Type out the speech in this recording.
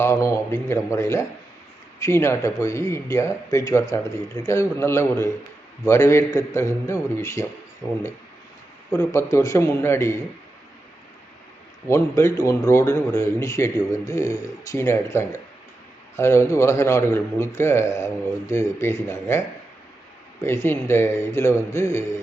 ஆகணும் அப்படிங்கிற முறையில் சீனாட்ட போய் இந்தியா பேச்சுவார்த்தை நடத்திக்கிட்டு இருக்கு. அது ஒரு நல்ல ஒரு வரவேற்கத்தகுந்த ஒரு விஷயம் ஒன்று. ஒரு 10 வருஷம் முன்னாடி one belt one ரோடுன்னு ஒரு இனிஷியேட்டிவ் வந்து சீனா எடுத்தாங்க. அதில் வந்து உலக நாடுகள் முழுக்க அவங்க வந்து பேசினாங்க. பேசி இந்த இதில் வந்து.